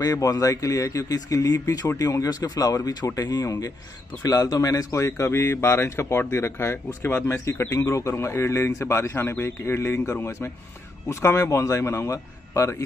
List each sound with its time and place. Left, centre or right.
0.0 s speech: left